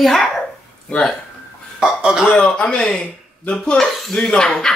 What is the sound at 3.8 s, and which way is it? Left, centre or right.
Speech, centre.